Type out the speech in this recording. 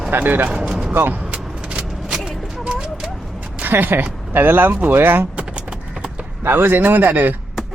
Tak ada dah. Kong. Eh, tukar baru tu. Tak ada lampu kan. Tak apa, signal pun tak ada.